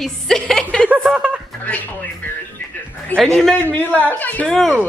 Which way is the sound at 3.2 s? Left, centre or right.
Centre.